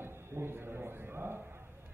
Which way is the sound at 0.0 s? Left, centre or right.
Right.